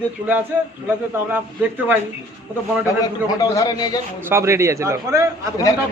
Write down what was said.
চলে আসে, তারপরে আর দেখতে পাইনি, ও তো বনেটে ঢুকে পড়ছে। সব রেডি আছে। তারপরে আধ ঘন্টা।